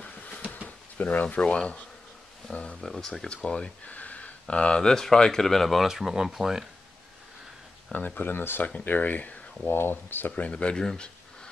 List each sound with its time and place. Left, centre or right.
0.0 s a sound: left
0.5 s speech: left
3.8 s speech: left; by 5.9 s centre
5.9 s speech: centre
7.9 s speech: left
8.3 s speech: left
8.7 s speech: left
9.7 s speech: left
10.3 s speech: left